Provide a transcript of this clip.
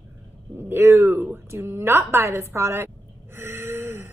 No, do not buy this product.